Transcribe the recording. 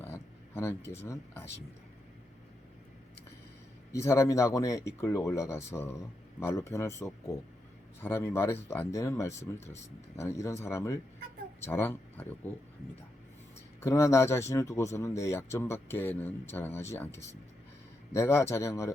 하나님께서는 아십니다. 이 사람이 낙원에 이끌려 올라가서 말로 표현할 수 없고 사람이 말해서도 안 되는 말씀을 들었습니다. 나는 이런 사람을 자랑하려고 합니다. 그러나 나 자신을 두고서는 내 약점밖에는 자랑하지 않겠습니다. 내가